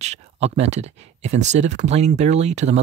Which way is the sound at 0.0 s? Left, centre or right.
Centre.